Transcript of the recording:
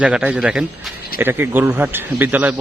জায়গাটায় যে দেখেন, এটাকে গরুরহাট বিদ্যালয়।